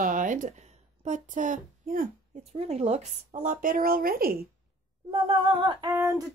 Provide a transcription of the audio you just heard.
But yeah, it really looks a lot better already. La la, and